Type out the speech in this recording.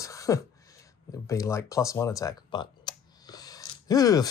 It would be like +1 attack, but... Ooh,